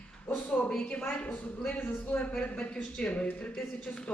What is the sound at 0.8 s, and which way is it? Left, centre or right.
A woman's voice, left.